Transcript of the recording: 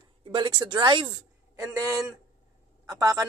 Ibalik sa drive, and then, apakan.